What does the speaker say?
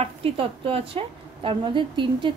8টি তত্ত্ব আছে, তার মধ্যে তিনটে।